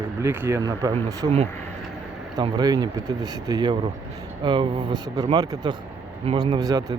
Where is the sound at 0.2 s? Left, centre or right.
Centre.